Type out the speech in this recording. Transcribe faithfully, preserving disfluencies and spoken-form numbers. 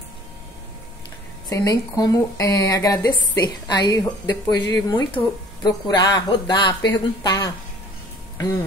Sei nem como é, agradecer. Aí, depois de muito procurar, rodar, perguntar, hum,